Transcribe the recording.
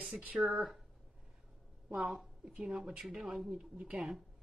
Secure, well, if you know what you're doing, you can.